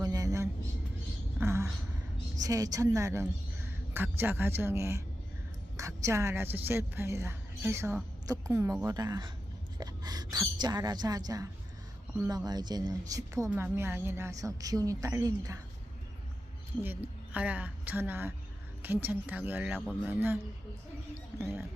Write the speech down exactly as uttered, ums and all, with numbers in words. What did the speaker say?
이번에는 아, 새해 첫날은 각자 가정에 각자 알아서 셀프해서 떡국 먹어라. 각자 알아서 하자. 엄마가 이제는 슈퍼맘이 아니라서 기운이 딸린다. 이제 알아 전화 괜찮다고 연락 오면은 예.